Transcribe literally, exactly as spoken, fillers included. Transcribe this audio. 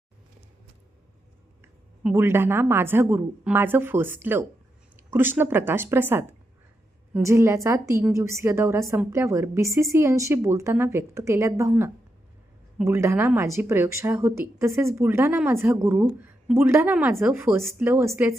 बुलढाणा माझा गुरु, माझं first love: Krishna Prakash प्रसाद. जिल्ह्याचा तीन दिवसीय दौरा संपल्यावर बीसीसीएनशी बोलताना व्यक्त केल्यात भावना. बुलढाणा माझी प्रयोगशाळा होती, तसेच बुलढाणा माझा गुरु, बुलढाणा माझं फर्स्ट लव्ह असल्याचे.